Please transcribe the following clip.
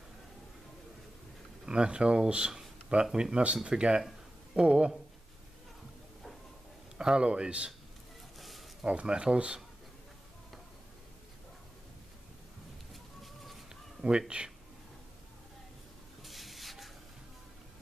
Metals, but we mustn't forget, or alloys of metals, which